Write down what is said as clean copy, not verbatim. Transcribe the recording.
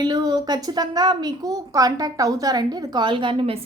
వీళ్ళు ఖచ్చితంగా మీకు కాంటాక్ట్ అవుతారండి. ఇది కాల్ కానీ మెసేజ్.